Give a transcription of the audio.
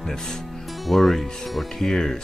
Worries, or tears.